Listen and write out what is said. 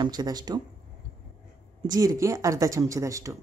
ಚಮಚದಷ್ಟು, ಜೀರಿಗೆ ಅರ್ಧ ಚಮಚದಷ್ಟು.